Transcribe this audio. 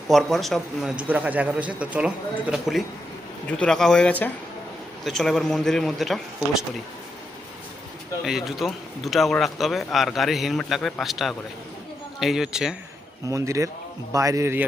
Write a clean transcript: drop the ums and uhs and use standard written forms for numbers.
পরপর সব জুতো রাখার জায়গা রয়েছে। তো চলো জুতোটা খুলি। জুতো রাখা হয়ে গেছে। তো চলো এবার মন্দিরের মধ্যেটা প্রবেশ করি। এই যে জুতো 2 টাকা করে রাখতে হবে, আর গাড়ির হেলমেট লাগবে 5 টাকা করে। এই হচ্ছে মন্দিরের বাইরের এরিয়া।